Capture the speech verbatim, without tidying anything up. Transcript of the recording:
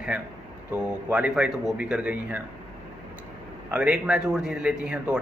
हैं, तो क्वालिफाई तो वो भी कर गई हैं। अगर एक मैच और जीत लेती हैं तो।